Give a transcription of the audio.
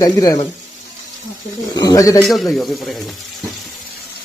ডাইল দিলে মানে। আচ্ছা, ডাইল দাও, আমি পরে খাইব।